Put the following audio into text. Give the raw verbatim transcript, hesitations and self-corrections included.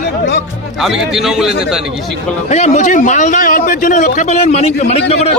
আমি কি তৃণমূলের নেতা নাকি শৃঙ্খলা? আচ্ছা, বলছি মালদায় অল্পের জন্য রক্ষা পেলেন, মানিক মানিকনগরের।